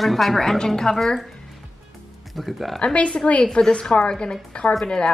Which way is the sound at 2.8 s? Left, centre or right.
Left.